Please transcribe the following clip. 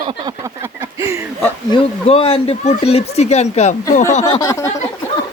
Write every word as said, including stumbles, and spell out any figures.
You go and put lipstick and come.